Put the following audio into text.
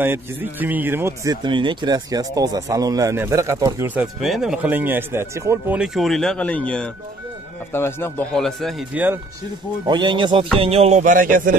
Yetkazdik, 2020, 37 mingdan, краска si toza. Salonlarni ham bir qator ko'rsatib qo'ying. Endi buni qilingan ishlar. Чехол, полный ko'ringlar qilingan. Avtomashina xudo xolasa ideal. Olganga, sotganga Alloh barakasini.